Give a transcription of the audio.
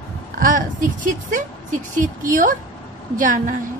अशिक्षित से शिक्षित की ओर जाना है।